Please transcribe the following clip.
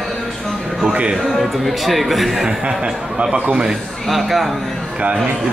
O quê? Outro milkshake. Mas pra comer. Ah, carne, né? Carne.